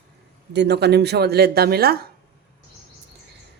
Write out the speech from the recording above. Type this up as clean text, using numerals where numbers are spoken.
దీన్ని ఒక నిమిషం వదిలేద్దాం ఇలా.